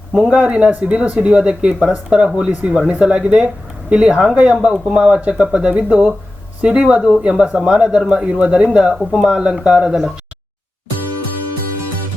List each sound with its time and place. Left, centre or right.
0.3 s speech: right